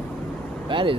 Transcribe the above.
That is